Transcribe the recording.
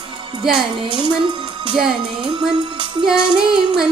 जाने मन, जाने मन, जाने मन.